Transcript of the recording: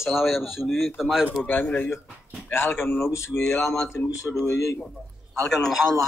Salaamaya mas-uuliyiinta maayirku hogaaminayo ee halkan noogu sugayey ilaa maanta nagu soo dhaweeyey. Halkan waxaanu.